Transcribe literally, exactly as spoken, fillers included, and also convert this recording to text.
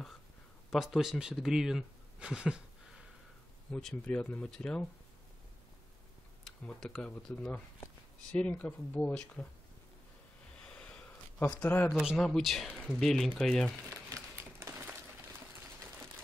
По сто семьдесят гривен. Очень приятный материал. Вот такая вот одна серенькая футболочка. А вторая должна быть беленькая.